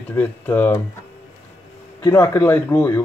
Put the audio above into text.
With cyanoacrylate glue. You